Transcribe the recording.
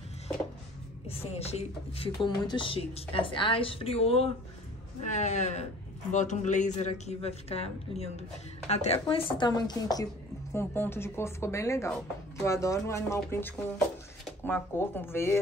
E sim, achei que ficou muito chique. Assim, ah, esfriou, bota um blazer aqui, vai ficar lindo. Até com esse tamanquinho aqui, com ponto de cor, ficou bem legal. Eu adoro um animal print com uma cor, com verde.